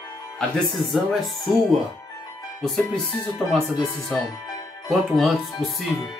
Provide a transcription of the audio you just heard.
A decisão é sua. Você precisa tomar essa decisão quanto antes possível.